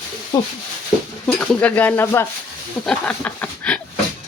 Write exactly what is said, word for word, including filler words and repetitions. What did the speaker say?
Kung gagana ba.